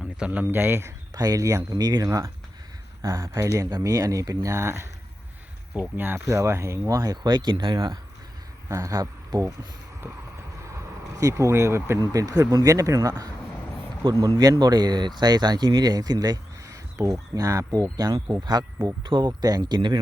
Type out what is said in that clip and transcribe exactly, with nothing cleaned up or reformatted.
อันนี้ต้นลำไยไผ่เลี้ยงก็มีพี่น้องเนาะ อ่าไผ่เลี้ยงก็มีอันนี้เป็นหญ้า ปลูกหญ้าเพื่อว่าให้งัวให้ควายกินเท่านั้นเนาะ อ่าครับปลูก ที่ปลูกนี่เป็นเป็นเป็นพืชหมุนเวียนนะพี่น้องเนาะ พืชหมุนเวียนบ่ได้ใส่สารเคมีใดทั้งสิ้นเลย ปลูกหญ้าปลูกหยังปลูกผักปลูกถั่วปลูกแตงกินนะพี่น้อง。